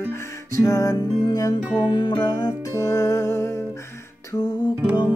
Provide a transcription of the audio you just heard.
ฉันยังคงรักเธอ ทุกลม